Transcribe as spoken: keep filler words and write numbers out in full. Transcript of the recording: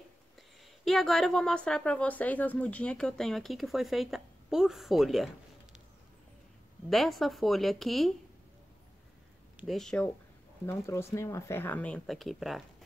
E agora eu vou mostrar pra vocês as mudinhas que eu tenho aqui, que foi feita por folha. Dessa folha aqui, deixa eu... Não trouxe nenhuma ferramenta aqui pra